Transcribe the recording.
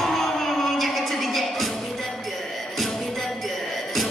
Yak it to the yak. Know me that good. Know me that good.